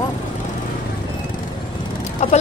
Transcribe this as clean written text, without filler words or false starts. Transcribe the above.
Apa.